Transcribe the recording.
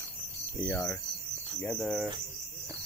We are together.